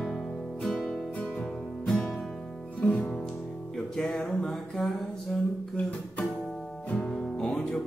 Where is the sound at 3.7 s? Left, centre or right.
Centre.